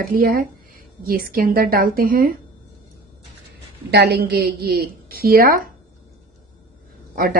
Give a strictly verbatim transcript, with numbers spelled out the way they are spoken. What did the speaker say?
लिया है, ये इसके अंदर डालते हैं। डालेंगे ये खीरा और।